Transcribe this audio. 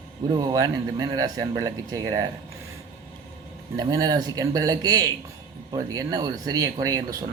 குரு பகவான் இந்த மீனராசி அன்பர்களுக்கு செய்கிறார். இந்த மீனராசிக்கு அன்பர்களுக்கு இப்பொழுது என்ன ஒரு சிறிய குறை என்று சொன்னால்,